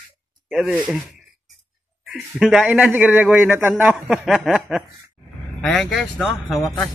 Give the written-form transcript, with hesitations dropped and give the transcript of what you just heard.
Kasi dainan siguro sa gawin na tanaw. Ayan guys, no? Sa wakas.